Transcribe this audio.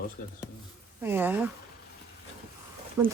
Ja.